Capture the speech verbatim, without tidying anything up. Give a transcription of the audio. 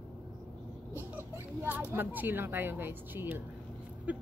Mag-chill lang tayo, guys. Chill.